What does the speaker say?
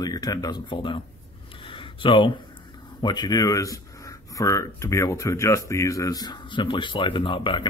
That your tent doesn't fall down. So what you do is, to be able to adjust these, is simply slide the knob back.